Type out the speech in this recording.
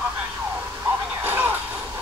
Visual. Moving in.